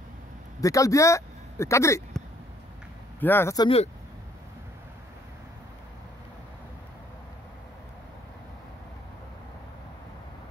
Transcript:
Décale bien et cadré. Bien, ça c'est mieux.